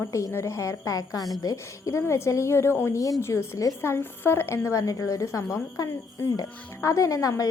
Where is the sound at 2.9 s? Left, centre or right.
Left.